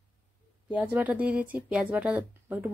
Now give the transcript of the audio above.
পেঁয়াজ বাটা দিয়ে দিয়েছি। পেঁয়াজ বাটা একটু।